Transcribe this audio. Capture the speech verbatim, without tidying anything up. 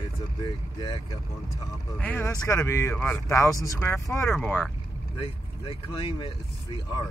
It's a big deck up on top of it. Man, that's got to be about a thousand square foot or more. They they claim it's the Ark.